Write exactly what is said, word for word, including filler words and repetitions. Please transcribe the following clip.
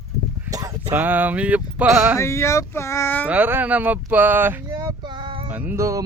சாமியப்பா. ஐயப்பா. சரணமப்பா. ஐயப்பா. வந்தோம்.